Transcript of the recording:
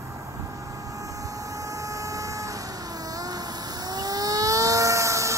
(no speech)